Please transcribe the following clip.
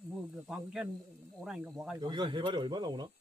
뭐, 광주천 오라니까 뭐가 여기가 해발이 얼마 나오나?